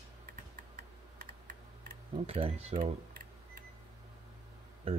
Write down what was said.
Okay, so there's